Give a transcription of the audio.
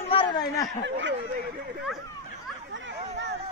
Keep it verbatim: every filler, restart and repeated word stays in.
মারে ভাই না।